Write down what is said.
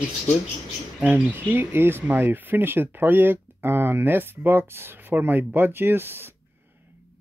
It's good. And here is my finished project, nest box for my budgies.